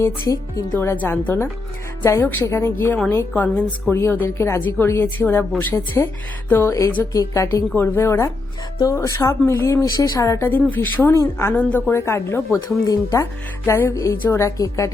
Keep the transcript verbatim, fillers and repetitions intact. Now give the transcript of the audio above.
নিয়েছি, কিন্তু ওরা জানতো না। যাই হোক, সেখানে গিয়ে অনেক কনভিন্স করিয়ে ওদেরকে রাজি করিয়েছি, ওরা বসেছে। তো এই যে কেক কাটিং করবে ওরা। তো সব মিলিয়ে মিশিয়ে সারাটা দিন ভীষণ আনন্দ করে কাটলো প্রথম দিনটা। যাই হোক, এই যে ওরা কেক কাটিং।